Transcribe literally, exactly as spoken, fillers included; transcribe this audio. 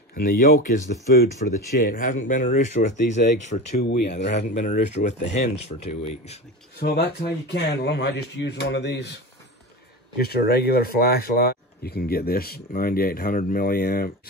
And the yolk is the food for the chick. There hasn't been a rooster with these eggs for two weeks. Yeah, there hasn't been a rooster with the hens for two weeks. So that's how you candle them. I just use one of these, just a regular flashlight. You can get this ninety-eight hundred milliamp.